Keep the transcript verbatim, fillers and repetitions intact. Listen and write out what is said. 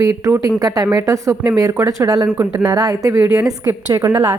Beetroot ఇంకా tomato సూప్ని మీరు కూడా చూడాలనుకుంటున్నారా? అయితే వీడియోని స్కిప్ చేయకుండా లాస్ట్.